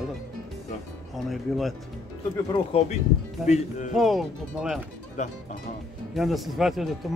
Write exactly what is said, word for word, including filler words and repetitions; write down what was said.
Da. Ono je bilo, eto. To je bio prvo hobi? Bilj, e... To od malena. Da, aha. I onda sam shvatio da to